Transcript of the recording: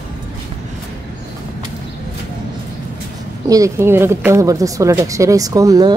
ये देखेंगे मेरा कितना ज़बरदस्त वाला टेक्सचर है। इसको हम ना